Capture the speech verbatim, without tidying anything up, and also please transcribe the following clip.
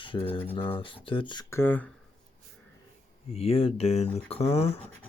Trzynasteczka. Jedynka.